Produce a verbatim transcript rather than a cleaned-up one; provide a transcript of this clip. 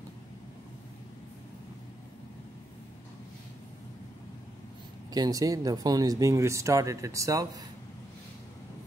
You can see the phone is being restarted itself.